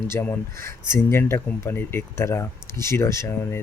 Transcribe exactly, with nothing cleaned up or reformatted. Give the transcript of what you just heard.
যেমন সিনজেন্টা কোম্পানির একতারা, কৃষি রসায়নের।